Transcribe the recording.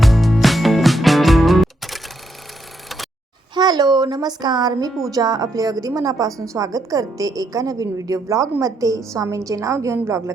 Hello, नमस्कार. मी पूजा आपले अगदी मनापासून स्वागत करते एका नवीन व्हिडिओ ब्लॉगमध्ये. स्वामींचे नाव घेऊन ब्लॉगला.